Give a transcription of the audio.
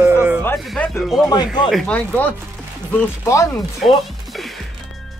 Das zweite Battle. Oh mein Gott. Oh mein Gott, so spannend. Oh.